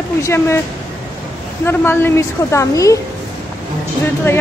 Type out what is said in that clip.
Pójdziemy normalnymi schodami, żeby tutaj.